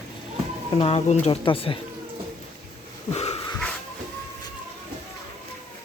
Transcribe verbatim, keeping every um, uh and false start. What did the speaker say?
কেন আগুন জ্বলতাছে।